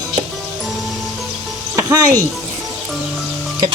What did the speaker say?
ตะไคร้